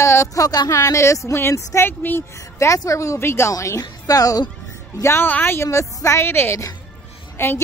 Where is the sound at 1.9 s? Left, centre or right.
Left.